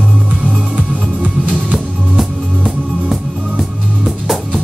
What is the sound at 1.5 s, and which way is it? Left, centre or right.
Music, centre.